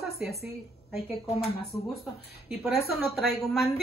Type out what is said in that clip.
Y así hay que coman a su gusto. Y por eso no traigo mandil.